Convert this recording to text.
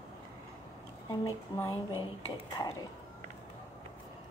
I make mine very good pattern.